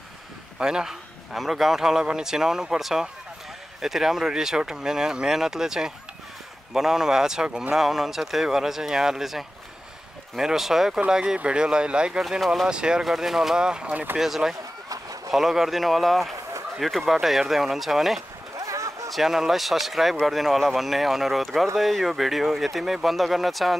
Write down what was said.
होइन, हाम्रो गाउँठाउँलाई पनि चिनाउनु पर्छ। यति राम्रो रिसोर्ट मेहनतले चाहिँ बनाउनु भएको छ, घुम्न आउनुहुन्छ। त्यही भएर चाहिँ यहाँहरूले चाहिँ मेरो सहयोगको लागि भिडियोलाई लाइक गरिदिनु होला, सेयर गरिदिनु होला अनि पेजलाई फलो गरिदिनु होला। युट्युबबाट हेर्दै हुनुहुन्छ भने च्यानललाई सब्सक्राइब गरिदिनु होला भन्ने अनुरोध गर्दै यो भिडियो यतिमै बन्द गर्न चाहन्छु।